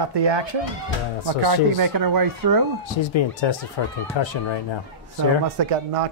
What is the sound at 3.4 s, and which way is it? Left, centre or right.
Speech, left.